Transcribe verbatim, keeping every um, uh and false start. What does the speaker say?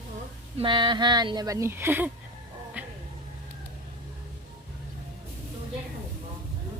มาห้านแล้วบัดนี้ ตู้เย็นถูกบ่?